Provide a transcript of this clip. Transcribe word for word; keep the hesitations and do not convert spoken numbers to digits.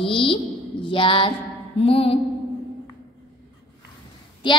અગિયારમું.